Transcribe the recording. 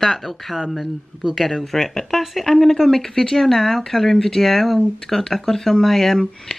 That'll come and we'll get over it. But that's it. I'm going to go make a video now, colouring video, and I've got to film my